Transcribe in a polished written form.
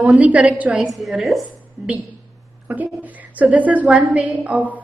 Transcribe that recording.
Only correct choice here is D. Okay, so this is one way of